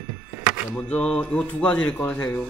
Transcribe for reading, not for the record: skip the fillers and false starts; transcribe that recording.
자, 먼저 요 두 가지를 꺼내세요.